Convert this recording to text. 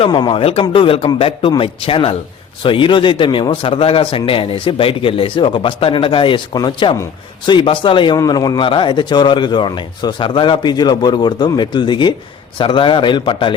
మామ, welcome back to my channel. So ఈ రోజు అయితే మేము సరదాగా సండే అనేసి బయటికి వెళ్ళేసి ఒక బస్తా నిండగా వేసుకొని వచ్చాము. సో ఈ బస్తాలో ఏముందనుకుంటున్నారా? అయితే చివరి వరకు చూడండి. సో సరదాగా పీజీలో బోరు కొడుతూ మెట్లు దిగి సరదాగా రైలు పట్టాలి.